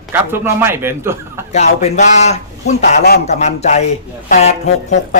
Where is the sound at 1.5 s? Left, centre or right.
Left.